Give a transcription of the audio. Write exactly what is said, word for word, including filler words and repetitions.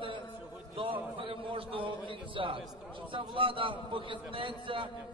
До переможного кінця. Чи ця влада похитнеться?